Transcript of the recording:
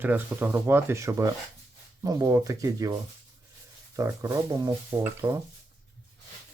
Треба сфотографувати, щоб. Ну, бо таке діло. Так, робимо фото.